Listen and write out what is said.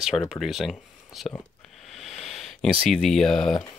Started producing. So you can see the